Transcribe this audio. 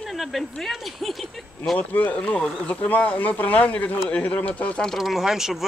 На бензин. Ну от ви, ну, зокрема, ми принаймні від гідрометеоцентру вимагаємо, щоб ви.